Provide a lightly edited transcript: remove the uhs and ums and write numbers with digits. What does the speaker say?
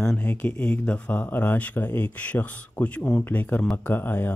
है कि एक दफ़ा अराश का एक शख्स कुछ ऊँट लेकर मक्का आया।